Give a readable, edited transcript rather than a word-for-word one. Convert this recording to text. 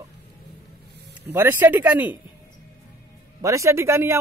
बऱ्याचशा ठिकाणी या.